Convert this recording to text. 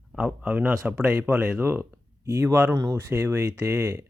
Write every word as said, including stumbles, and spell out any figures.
అవినాష్ అప్పుడే అయిపోలేదు. ఈ వారం నువ్వు సేవ్ అయితే.